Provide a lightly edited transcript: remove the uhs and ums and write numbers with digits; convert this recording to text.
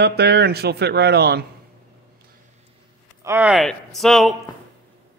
Up there and she'll fit right on. All right, so